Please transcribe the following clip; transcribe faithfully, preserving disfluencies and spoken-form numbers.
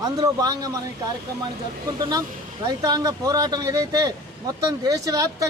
అందులో భాగంగా మనం ఈ కార్యక్రమాన్ని జరుపుకుంటున్నాం. రైతాంగ పోరాటం ఏదైతే మొత్తం దేశవ్యాప్తంగా.